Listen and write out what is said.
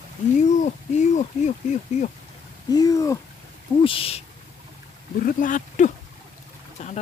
Iyo, iyo, iyo, iyo, iyo. Iyo. Push. Berat, aduh.